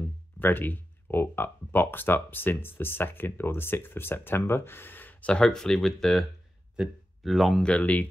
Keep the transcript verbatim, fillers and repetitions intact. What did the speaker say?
Ready or up, boxed up since the second or the sixth of September. So hopefully with the, the longer lead